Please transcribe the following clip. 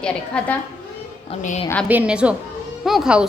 ત્યારે ખાધા. અને આ બેનને જો શું ખાવું?